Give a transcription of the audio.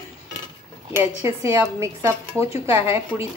ये अच्छे से अब मिक्सअप हो चुका है पूरी।